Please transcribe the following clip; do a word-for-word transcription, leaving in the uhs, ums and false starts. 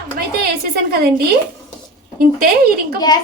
అయితే వేసేసాను కదండి, ఇంతే. ఇది ఇంకా.